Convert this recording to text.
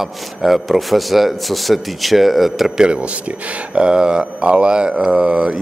Profese, co se týče trpělivosti. Ale